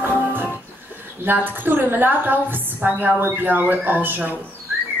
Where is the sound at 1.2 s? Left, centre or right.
Right.